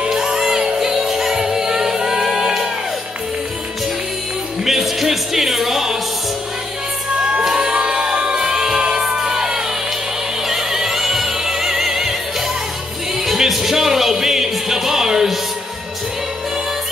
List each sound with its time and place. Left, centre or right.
0.0 s music: centre
4.6 s music: centre
7.4 s crowd: centre
7.7 s music: right